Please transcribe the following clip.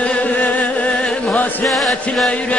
Hasret ile.